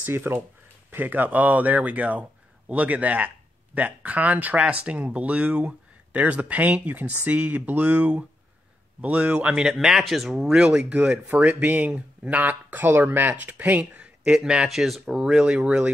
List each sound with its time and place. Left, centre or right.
0.0 s speech: right; by 9.7 s centre
9.7 s speech: centre